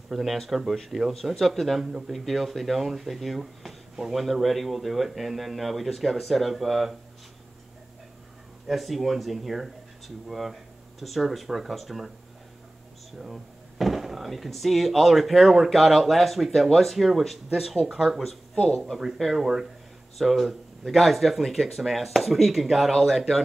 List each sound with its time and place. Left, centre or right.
0.3 s speech: centre
0.9 s speech: centre
1.4 s speech: centre
8.6 s speech: centre
13.2 s speech: centre
18.5 s speech: left
19.1 s speech: centre